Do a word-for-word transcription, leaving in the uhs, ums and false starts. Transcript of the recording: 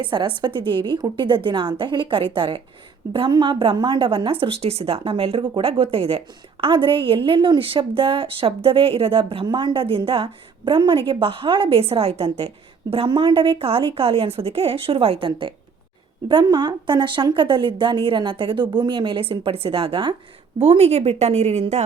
ಸರಸ್ವತಿ ದೇವಿ ಹುಟ್ಟಿದ ದಿನ ಅಂತ ಹೇಳಿ ಕರೀತಾರೆ. ಬ್ರಹ್ಮ ಬ್ರಹ್ಮಾಂಡವನ್ನು ಸೃಷ್ಟಿಸಿದ, ನಮ್ಮೆಲ್ರಿಗೂ ಕೂಡ ಗೊತ್ತೇ ಇದೆ. ಆದರೆ ಎಲ್ಲೆಲ್ಲೂ ನಿಶಬ್ದ, ಶಬ್ದವೇ ಇರದ ಬ್ರಹ್ಮಾಂಡದಿಂದ ಬ್ರಹ್ಮನಿಗೆ ಬಹಳ ಬೇಸರ ಆಯ್ತಂತೆ. ಬ್ರಹ್ಮಾಂಡವೇ ಖಾಲಿ ಖಾಲಿ ಅನ್ಸೋದಕ್ಕೆ ಶುರುವಾಯ್ತಂತೆ. ಬ್ರಹ್ಮ ತನ್ನ ಶಂಖದಲ್ಲಿದ್ದ ನೀರನ್ನು ತೆಗೆದು ಭೂಮಿಯ ಮೇಲೆ ಸಿಂಪಡಿಸಿದಾಗ ಭೂಮಿಗೆ ಬಿಟ್ಟ ನೀರಿನಿಂದ.